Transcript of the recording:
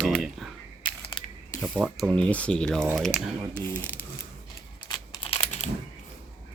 เฉพาะตรงนี้ 400 ดี.